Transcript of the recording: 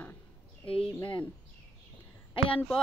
Amen. Ayan po.